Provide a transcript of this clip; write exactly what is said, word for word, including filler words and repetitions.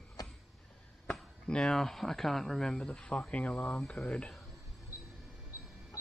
Now, I can't remember the fucking alarm code.